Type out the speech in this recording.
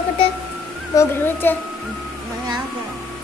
നോക്കട്ടെ, മൊബൈൽ വിളിച്ചേ.